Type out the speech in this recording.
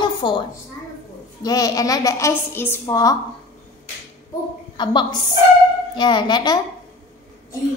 Xylophone. Xylophone. Yeah, and letter S is for book. A box. Yeah, letter G.